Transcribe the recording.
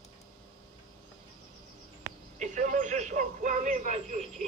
I se możesz okłamywać już.